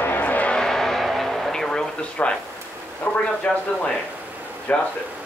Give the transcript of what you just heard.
Plenty of room at the stripe. That'll bring up Justin Lang. Justin.